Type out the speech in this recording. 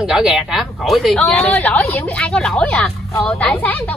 Gỡ gạt hả? Khỏi đi. Ôi lỗi gì không biết ai có lỗi à. Rồi tại sáng người ta.